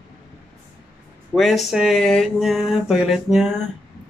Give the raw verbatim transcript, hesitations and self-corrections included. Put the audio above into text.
W C-nya, toiletnya.